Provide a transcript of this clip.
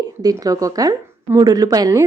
దీంట్లోకి ఒక 3 ఉల్లిపాయలని